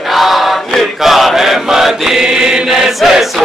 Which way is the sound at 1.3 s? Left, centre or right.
Centre.